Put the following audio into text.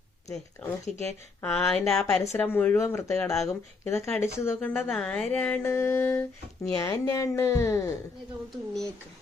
നോക്കിക്കേ, അതിന്റെ ആ പരിസരം മുഴുവൻ വൃത്തികേടാകും. ഇതൊക്കെ അടിച്ചു നോക്കേണ്ടത് ആരാണ്? ഞാനാണ്. തുന്നിയേക്ക്.